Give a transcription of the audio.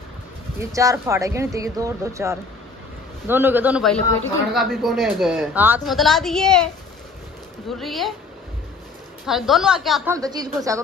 ये चार फाड़े गिनती, ये दो और दो चार, दोनों के दोनों भाई लपेट के। खाण का भी कोने है तो। हाथ मत ला दिए, दूर रहिए। थारे दोनों के हाथ में तो चीज खोसा करो।